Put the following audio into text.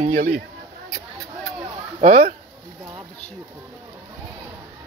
Ali. Hã? Cuidado, Chico.